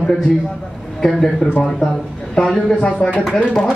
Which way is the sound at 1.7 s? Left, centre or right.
Centre.